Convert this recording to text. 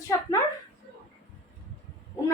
আপনার।